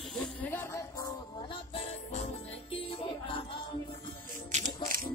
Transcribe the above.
Y entregarle todo a la persona equivocada.